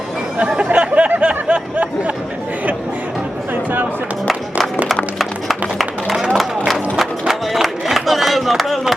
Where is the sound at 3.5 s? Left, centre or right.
Right.